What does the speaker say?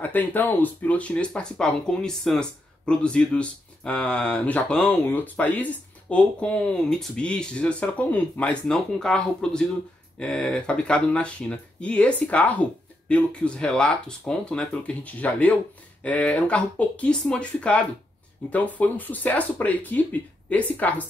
Até então, os pilotos chineses participavam com Nissans produzidos no Japão ou em outros países, ou com Mitsubishi, isso era comum, mas não com um carro produzido, fabricado na China. E esse carro, pelo que os relatos contam, né, pelo que a gente já leu, era um carro pouquíssimo modificado. Então foi um sucesso para a equipe esse carro.